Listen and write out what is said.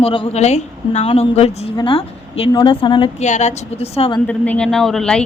உறவுகளே, நான் உங்கள் ஜீவனா. என்னோட சேனலுக்கு யாராச்சும் புதுசாக வந்திருந்தீங்கன்னா ஒரு லைக்.